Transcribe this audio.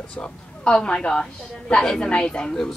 Up. Oh my gosh, that is amazing. It was.